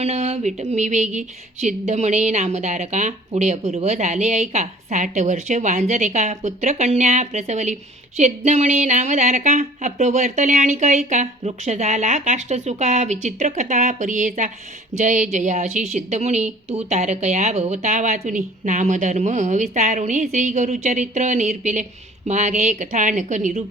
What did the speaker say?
विटंबी वेगी. सिद्ध म्हणे नामधारका, पुढे अपूर्व झाले ऐका. 60 वर्ष वांज रेखा, पुत्र कन्या प्रसवली. सिद्ध म्हणे नामधारका, अप्रवर्तले आणि कैका. वृक्ष झाला काष्ट सुका, विचित्र कथा परियेचा. जय जयाशी सिद्धमुनी, तू तारकया भवता वाचुनी. नामधर्म विस्तारुणी, श्री गुरुचरित्र निरपिले. मागे कथानक.